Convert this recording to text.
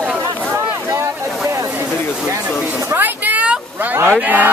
Right now. Right now.